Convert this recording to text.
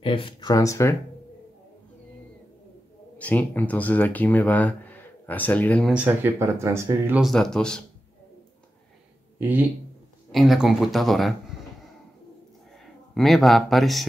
F-Transfer. ¿Sí? Entonces aquí me va a salir el mensaje para transferir los datos y en la computadora me va a aparecer.